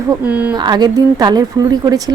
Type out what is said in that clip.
আগের দিন তালের ফুলুরি করেছিলাম।